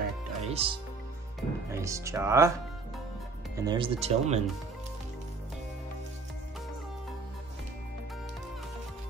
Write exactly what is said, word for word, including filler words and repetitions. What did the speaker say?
Cracked ice. Nice jaw. And there's the Tillman.